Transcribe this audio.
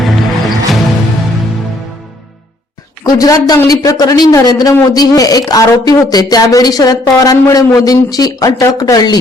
गुजरात दंगलीप्रकरणी नरेंद्र मोदी हे एक आरोपी होते. त्यावेळी शरद पवारांमुळे मोदींची अटक टळली.